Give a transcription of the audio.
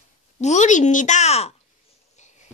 물입니다.